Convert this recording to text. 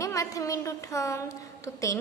માથે મીંડું ઠમ. તો તેનું